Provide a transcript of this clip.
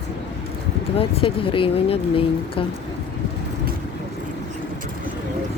20 гривень одненька.